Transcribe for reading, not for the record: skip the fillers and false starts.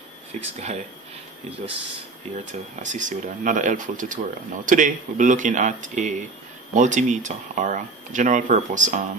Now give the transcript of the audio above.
Fix Guy is just here to assist you with another helpful tutorial. Now today we'll be looking at a multimeter or a general purpose.